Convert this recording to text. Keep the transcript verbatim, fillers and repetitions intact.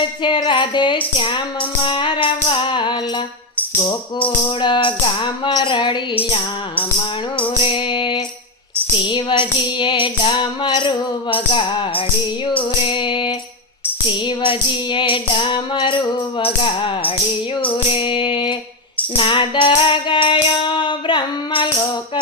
છે રાધે શ્યામ મારા વાલા, ગોકુળ ગામ રળિયામણું રે. શિવજીએ ડમરું વગાડ્યું રે, શિવજીએ ડમરું વગાડ્યું રે. નાદ ગયો બ્રહ્મલોક.